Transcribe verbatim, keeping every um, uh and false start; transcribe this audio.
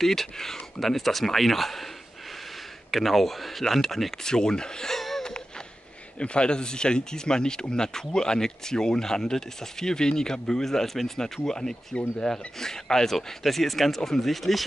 Steht und dann ist das meiner. Genau, Landannexion. Im Fall, dass es sich ja diesmal nicht um Naturannexion handelt, ist das viel weniger böse, als wenn es Naturannexion wäre. Also, das hier ist ganz offensichtlich.